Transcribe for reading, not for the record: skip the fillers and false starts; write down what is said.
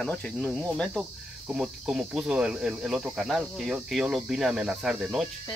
Noche, en ningún momento como puso el otro canal, que yo los vine a amenazar de noche.